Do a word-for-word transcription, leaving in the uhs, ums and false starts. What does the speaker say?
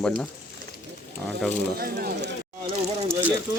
નંબરના આ ઢગલો.